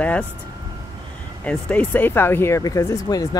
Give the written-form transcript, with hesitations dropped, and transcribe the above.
Blessed and stay safe out here because this wind is not.